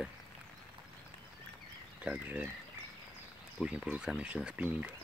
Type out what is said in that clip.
Także później porzucamy jeszcze na spinning.